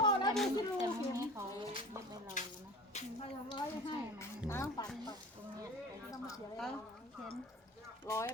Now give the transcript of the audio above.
แต่มุมนี้เขาเย็บไปเราแล้วนะ ใช่ไหม เอา ตรงเนี้ย เอาเข็น ร้อย